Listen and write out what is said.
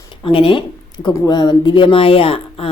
അങ്ങനെ ദിവ്യമായ